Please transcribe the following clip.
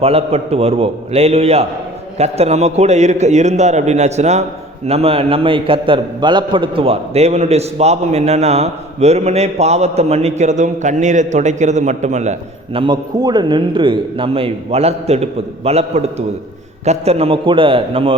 பலப்பட்டு வருவோம். அல்லேலூயா. கர்த்தர் நம்ம கூட இருந்தார் அப்படின்னாச்சுன்னா நம்மை கர்த்தர் பலப்படுத்துவார். தேவனுடைய சுபாவம் என்னன்னா, வெறுமனே பாவத்தை மன்னிக்கிறதும் கண்ணீரை துடைக்கிறது மட்டுமல்ல, நம்ம கூட நின்று நம்மை வளர்த்தெடுப்பது, பலப்படுத்துவது. கர்த்தர் நம்ம கூட நம்ம